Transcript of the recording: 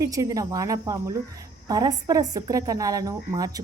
చెందిన వానపాములు పరస్పర శుక్రకణాలను.